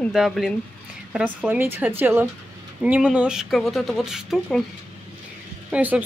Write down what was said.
Да, блин, расхламить хотела немножко вот эту вот штуку. Ну и, собственно,